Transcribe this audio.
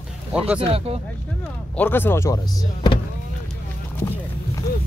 Orqasini ochib yuborasiz.